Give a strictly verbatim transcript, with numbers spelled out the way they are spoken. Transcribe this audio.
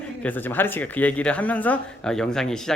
그래서 지금 하리씨가 그 얘기를 하면서 어, 영상이 시작.